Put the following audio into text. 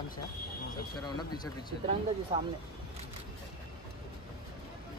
सबसे रहो ना पीछे पीछे। चित्रांगदा जी सामने।